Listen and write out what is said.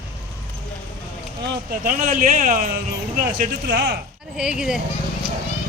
ಹಾಂ, ತರಣದಲ್ಲಿ ಹುಡುಗ ಶೆಡ್ ಹತ್ರ. ಹೇಗಿದೆ?